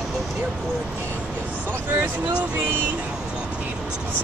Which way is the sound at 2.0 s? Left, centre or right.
Right.